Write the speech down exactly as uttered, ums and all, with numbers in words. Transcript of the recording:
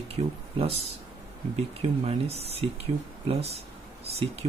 Cube plus b cube minus c cube plus c cube.